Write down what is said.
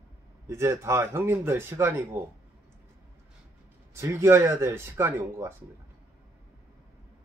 이제 다 형님들 시간이고 즐겨야 될 시간이 온 것 같습니다.